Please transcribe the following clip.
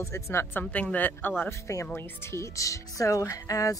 It's not something that a lot of families teach. So as